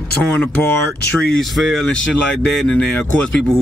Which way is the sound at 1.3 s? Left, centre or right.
Centre.